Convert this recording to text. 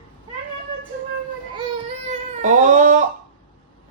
Fenerbahçe var. Oo.